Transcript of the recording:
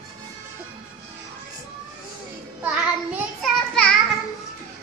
Barn.